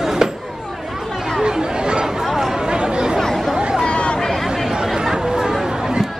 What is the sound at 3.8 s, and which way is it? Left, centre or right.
Chatter, left.